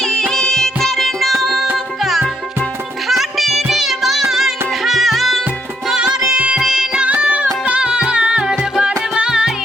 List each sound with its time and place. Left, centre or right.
0.0 s music: centre
6.0 s music: centre
6.6 s music: centre
7.1 s music: right